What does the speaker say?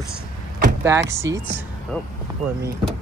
Back seats. Oh, let me